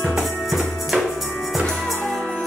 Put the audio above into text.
(no speech)